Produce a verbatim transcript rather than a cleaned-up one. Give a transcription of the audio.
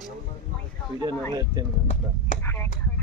Video.